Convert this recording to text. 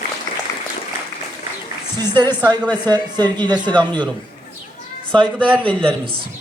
Sizleri saygı ve sevgiyle selamlıyorum. Saygıdeğer velilerimiz.